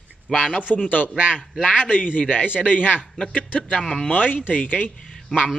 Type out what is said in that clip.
Và nó phun tượt ra, lá đi thì rễ sẽ đi ha. Nó kích thích ra mầm mới thì cái mầm.